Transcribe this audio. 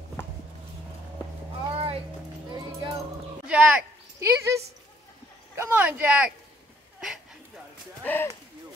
All right, there you go. Jack, he's just, come on, Jack. You got it, Jack.